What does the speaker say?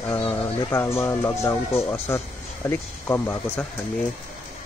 नेपालमा लकडाउनको असर अलिक कम भएको छ। हामी।